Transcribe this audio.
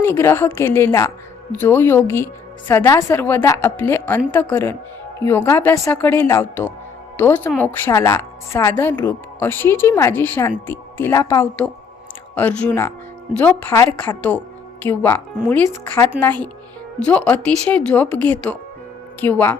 निग्रह केलेला जो योगी सदा सर्वदा आपले अंतःकरण योगाभ्यासाकडे लावतो, तोच मोक्षाला साधनरूप अशी जी माझी शांती तिला पावतो. अर्जुना, जो फार खातो किंवा मुळीच खात नाही, जो अतिशय झोप घेतो किंवा